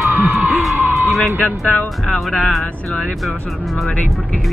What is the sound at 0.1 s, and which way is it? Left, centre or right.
Music, right.